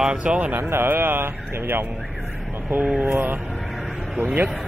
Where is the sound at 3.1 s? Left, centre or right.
Right.